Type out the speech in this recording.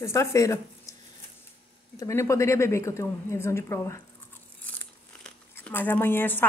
Sexta-feira. Eu também nem poderia beber, que eu tenho revisão de prova. Mas amanhã é